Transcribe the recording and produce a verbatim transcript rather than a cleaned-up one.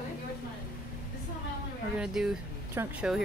We're gonna do trunk show here.